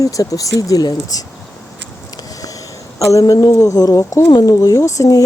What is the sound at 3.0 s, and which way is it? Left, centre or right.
Speech, left.